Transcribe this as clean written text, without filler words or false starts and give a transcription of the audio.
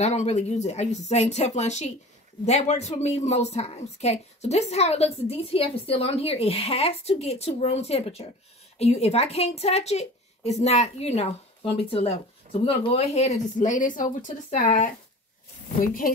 I don't really use it. I use the same Teflon sheet. That works for me most times, okay? So this is how it looks. The DTF is still on here. It has to get to room temperature. If I can't touch it, it's not, you know, going to be to the level. So we're going to go ahead and just lay this over to the side where you can't.